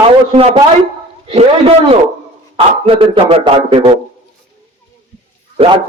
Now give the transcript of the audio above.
সাহস না পায়, সেই জন্য আপনাদেরকে আমরা ডাক দেব।